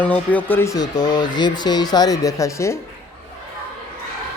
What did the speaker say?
ઉપયોગ કરીશું તો જીભ છે એ સારી દેખાશે.